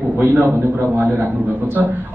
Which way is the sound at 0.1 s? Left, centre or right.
Right.